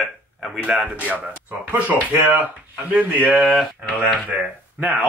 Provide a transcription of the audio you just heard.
and we land in the other. So I push off here, I'm in the air, and I land there. Now,